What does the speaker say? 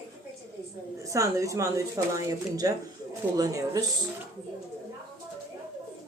Sandviç mandviç falan yapınca kullanıyoruz.